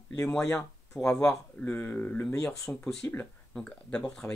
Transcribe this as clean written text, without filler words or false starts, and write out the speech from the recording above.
les moyens pour avoir le meilleur son possible. Donc d'abord travailler.